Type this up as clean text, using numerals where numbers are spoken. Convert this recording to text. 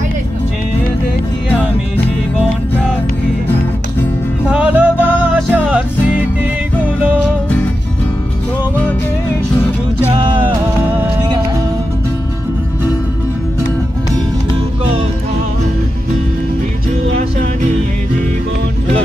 যে দেখি আমি জীবনটাকে, ভালোবাসার স্মৃতিগুলো তোমাকে শুধু চাই। কিছু কথা কিছু আশা নিয়ে জীবন।